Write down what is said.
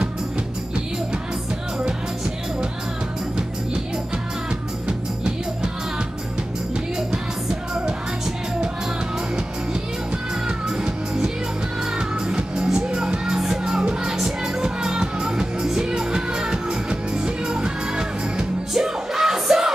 You are so rock and roll. You are so rock and roll. You are so rock and roll. You are so.